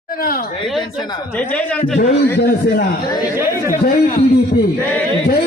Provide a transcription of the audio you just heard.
జై జనసేన, జై జనసేన, జై టీడీపీ, జై.